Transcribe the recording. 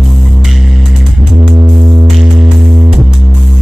(no speech)